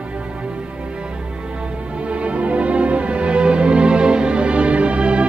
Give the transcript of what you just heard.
(no speech)